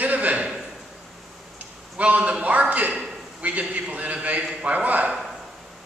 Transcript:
Innovate? Well, in the market, we get people to innovate by what?